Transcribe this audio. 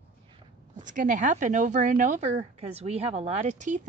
It's going to happen over and over because we have a lot of teeth.